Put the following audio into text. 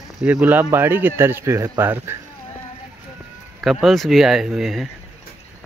ये गुलाब बाड़ी की तर्ज पे है पार्क। कपल्स भी आए हुए हैं।